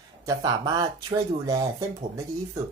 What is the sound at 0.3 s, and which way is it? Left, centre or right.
Speech, centre.